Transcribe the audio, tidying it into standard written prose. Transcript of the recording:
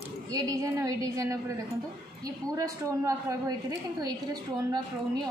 ଏ design ଆଉ ଏ design ଉପରେ ଦେଖନ୍ତୁ, ଇଏ ପୁରା ଷ୍ଟୋନ୍ ୱାର୍କ ରହିବ ଏଥିରେ, କିନ୍ତୁ ଏଇଥିରେ ଷ୍ଟୋନ୍ ୱାର୍କ ରହୁନି।